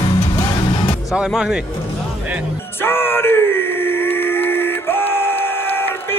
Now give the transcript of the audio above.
Sale, mahni. Sani!